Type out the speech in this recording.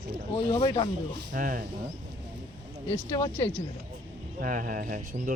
ওইভাবেই টানবে ও। হ্যাঁ। স্টেপ হচ্ছে এই ছেলেটা। হ্যাঁ হ্যাঁ হ্যাঁ, সুন্দর।